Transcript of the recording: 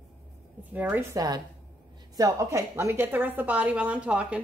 It's very sad. So, okay, let me get the rest of the body while I'm talking.